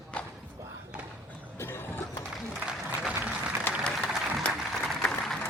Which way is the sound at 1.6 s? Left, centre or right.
Left.